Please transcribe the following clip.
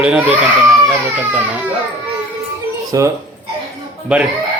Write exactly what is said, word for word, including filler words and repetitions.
ಕೋಳಿನ ಬೇಕಂತಾನ, ಎಲ್ಲ ಬೇಕಂತಾನ. ಸೊ ಬರ್ರಿ.